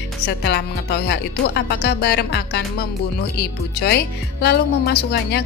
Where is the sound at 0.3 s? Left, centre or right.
Left.